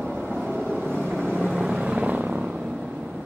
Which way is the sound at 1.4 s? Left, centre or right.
Centre.